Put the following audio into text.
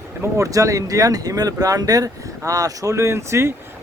এবং original Indian হিমেল ব্র্যান্ডের 16 ইঞ্চি।